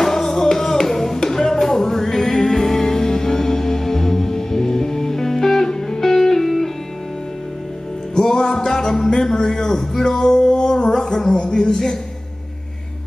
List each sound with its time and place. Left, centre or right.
0.0 s music: centre
8.1 s music: centre